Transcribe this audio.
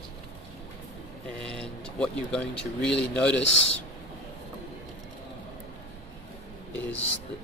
And what you're going to really notice is